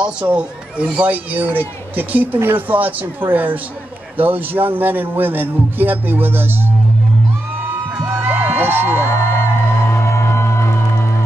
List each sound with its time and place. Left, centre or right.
0.2 s speech: centre
7.9 s music: right
9.1 s speech: left
9.9 s music: left